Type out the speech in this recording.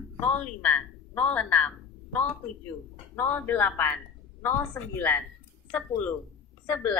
05, 06, 07, 08, 09, 10, 11.